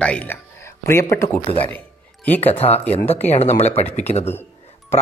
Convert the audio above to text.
ഉണ്ടായില്ല. പ്രിയപ്പെട്ട കൂട്ടുകാരെ, ഈ കഥ എന്തൊക്കെയാണ് നമ്മളെ പഠിപ്പിക്കുന്നത്?